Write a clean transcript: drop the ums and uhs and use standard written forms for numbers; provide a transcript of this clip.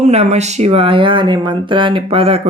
నమః శివాయ అనే మంత్రాన్ని 11.